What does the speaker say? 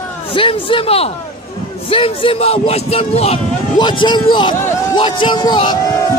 Zimzima! Zimzima, watch them rock! Watch them rock! Watch them rock!